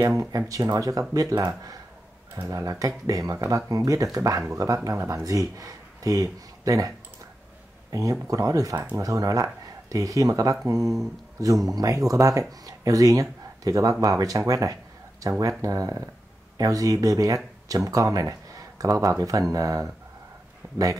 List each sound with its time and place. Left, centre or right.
0.0 s speech: right
7.9 s speech: right